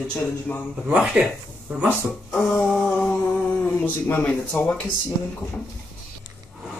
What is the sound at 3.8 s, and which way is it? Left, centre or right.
Speech, left.